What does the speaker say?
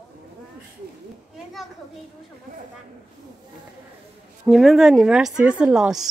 你们这可可以煮什么糍粑？你们这里面谁是老师？